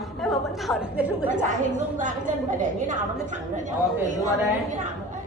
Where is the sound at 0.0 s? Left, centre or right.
Centre.